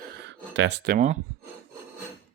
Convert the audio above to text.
Тестимо.